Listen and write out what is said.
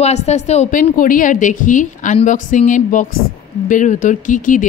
তো আস্তে আস্তে ওপেন করি আর দেখি আনবক্সিংয়ে বক্স বের ভেতর কী কী।